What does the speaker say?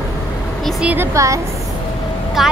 You see the bus.